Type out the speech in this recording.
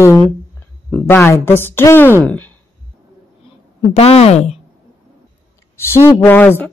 By the stream. By. She was.